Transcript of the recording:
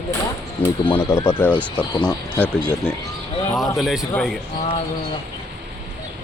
మీకు మన కడప ట్రావెల్స్ తరఫున హ్యాపీ జర్నీ. లేచి పైకి.